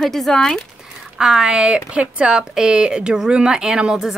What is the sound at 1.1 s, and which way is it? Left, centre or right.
Speech, centre.